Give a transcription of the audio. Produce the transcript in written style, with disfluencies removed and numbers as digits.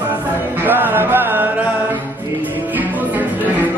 Para.